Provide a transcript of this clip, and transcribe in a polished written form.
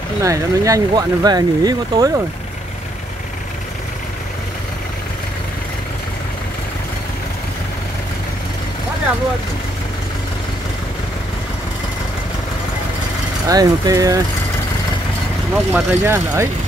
Cái này cho nó nhanh gọn về nghỉ có tối rồi. Quá đẹp luôn. Đây một cây móc mật đây nhá. Đấy.